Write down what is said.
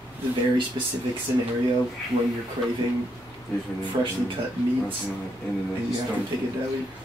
The very specific scenario when you're craving freshly cut meats and you have to pick a deli.